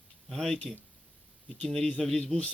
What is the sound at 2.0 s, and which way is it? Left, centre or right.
Speech, centre.